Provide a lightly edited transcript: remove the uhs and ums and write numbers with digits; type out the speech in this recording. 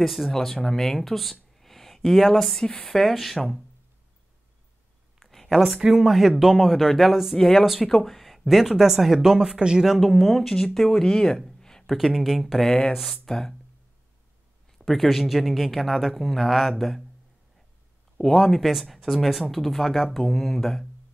Desses relacionamentos e elas se fecham. Elas criam uma redoma ao redor delas e aí elas ficam, dentro dessa redoma fica girando um monte de teoria, porque ninguém presta, porque hoje em dia ninguém quer nada com nada. O homem pensa, essas mulheres são tudo vagabunda.